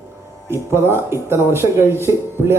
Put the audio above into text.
இப்போ தான் இத்தனை வருஷம் கழித்து பிள்ளையார்.